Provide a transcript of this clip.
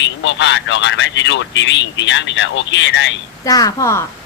วิ่งบ่พลาดดอก อันไว้สิรูดสิวิ่งสิหยังนี่ก็โอเคได้ จ้าพ่อ